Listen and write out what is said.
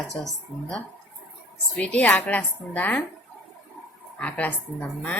చూస్తుందో. Sweety ఆకలేస్తుందా? ఆకలేస్తుందమ్మా.